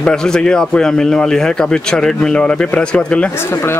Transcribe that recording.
Special चाहिए आपको यहाँ मिलने वाली है, काफ़ी अच्छा रेट मिलने वाला है। प्राइस की बात कर लें, इसका पड़ेगा।